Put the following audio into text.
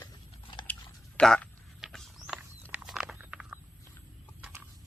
กะ